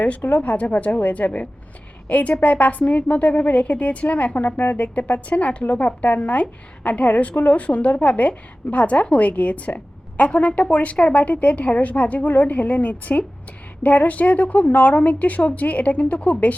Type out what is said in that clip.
ঢেঁড়সগুলো ভাজা ভাজা হয়ে যাবে। এই যে প্রায় 5 মিনিট মতো এভাবে রেখে দিয়েছিলাম, এখন আপনারা দেখতে পাচ্ছেন আঠালো ভাবটা আর নাই, আর ঢেঁড়সগুলো সুন্দরভাবে ভাজা হয়ে গিয়েছে। এখন একটা পরিষ্কার বাটিতে ঢেঁড়স ভাজিগুলো ঢেলে নিচ্ছি। ঢেঁড়স যেহেতু খুব নরম একটি সবজি, এটা কিন্তু খুব বেশি